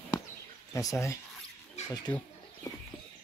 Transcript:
कैसा है first view.